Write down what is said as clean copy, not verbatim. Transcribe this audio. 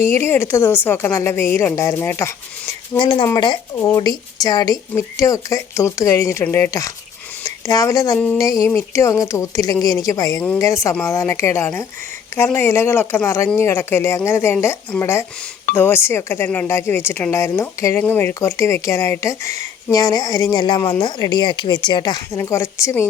Video എടുത്ത ദിവസമൊക്കെ നല്ല വെയിലുണ്ടായിരുന്നു കേട്ടോ. അങ്ങനെ നമ്മുടെ ഓടി ചാടി മുറ്റമൊക്കെ തൂത്ത് കഴിഞ്ഞിട്ടുണ്ട് കേട്ടോ. രാവിലെ തന്നെ ഈ മുറ്റം അങ്ങ് തൂത്തില്ലെങ്കിൽ എനിക്ക് ഭയങ്കര സമാധാനക്കേടാണ്. കാരണം ഇലകളൊക്കെ നിറഞ്ഞ് കിടക്കില്ലേ. അങ്ങനെ തേണ്ട നമ്മുടെ ദോശയൊക്കെ തന്നെ ഉണ്ടാക്കി വെച്ചിട്ടുണ്ടായിരുന്നു. കിഴങ്ങ് മെഴുക്കുവരട്ടി വെക്കാനായിട്ട് ഞാൻ അരിഞ്ഞെല്ലാം വന്ന് റെഡിയാക്കി വെച്ച് കേട്ടോ. അങ്ങനെ കുറച്ച് മീൻ.